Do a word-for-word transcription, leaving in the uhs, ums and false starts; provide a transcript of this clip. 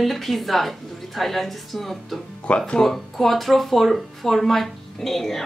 Pizza. Dur, İtalyancasını unuttum. Quattro. For, quattro for, forma.